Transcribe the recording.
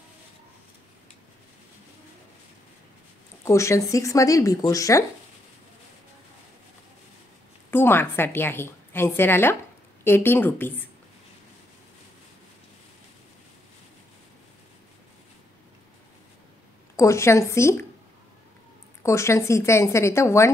Question सिक्समधील बी question 2 मार्क्ससाठी आहे. Answer आलं 18 rupees. Question C, question सीचा आन्सर येतं वन.